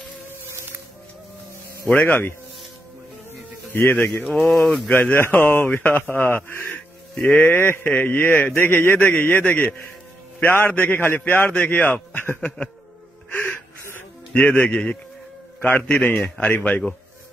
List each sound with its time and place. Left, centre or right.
2.0 s a man's voice: left
3.7 s a man's voice: left
4.5 s speech: centre
4.8 s a man's voice: centre
5.3 s a man's voice: left
10.4 s a man's voice: left
14.3 s a man's voice: left